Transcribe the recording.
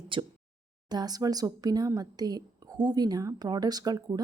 ಹೆಚ್ಚು. ದಾಸವಾಳ ಸೊಪ್ಪಿನ ಮತ್ತು ಹೂವಿನ ಪ್ರಾಡಕ್ಟ್ಸ್ಗಳು ಕೂಡ.